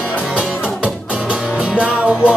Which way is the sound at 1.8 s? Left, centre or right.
Right.